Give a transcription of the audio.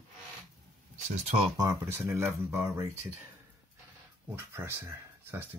It says 12 bar, but it's an 11 bar rated water pressure. Testing.